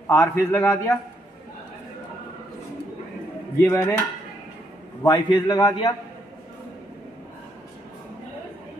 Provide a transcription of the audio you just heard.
Are phase लगा दिया, ये मैंने वाई फेज लगा दिया।